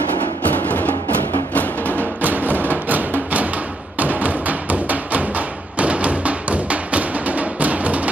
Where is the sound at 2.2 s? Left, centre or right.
Right.